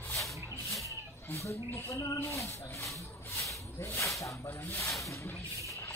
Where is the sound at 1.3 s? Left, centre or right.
Left.